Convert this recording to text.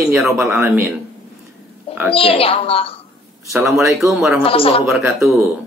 Ya Rabbal Alamin. Oke. Ya Allah. Assalamualaikum warahmatullahi wabarakatuh.